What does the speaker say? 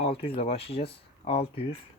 600 ile başlayacağız. 600.